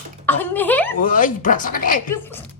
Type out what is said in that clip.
Anne. Ay bıraksana be.